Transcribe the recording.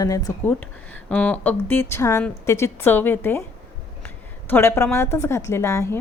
धण्याचं कूट अगदी छान त्याची चव येते. थोड्या प्रमाणातच घातलेलं आहे.